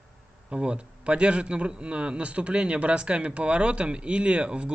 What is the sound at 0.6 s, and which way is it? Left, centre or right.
A man's voice, right.